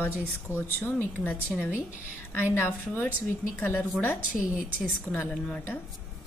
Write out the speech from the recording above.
చేసుకోవచ్చు మీకు నచ్చినవి. అండ్ ఆఫ్టర్వర్డ్స్ వీటిని కలర్ కూడా చేసుకున్నారనమాట.